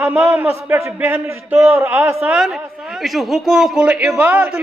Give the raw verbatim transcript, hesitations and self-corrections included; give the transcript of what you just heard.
حمامس پٮ۪ٹھ بیہنٕچ تٲر آسان، یہِ چھُ حقوٗق العباد۔